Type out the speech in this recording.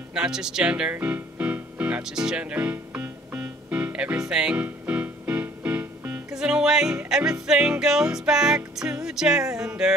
Not just gender, not just gender, everything. 'Cause in a way, everything goes back to gender.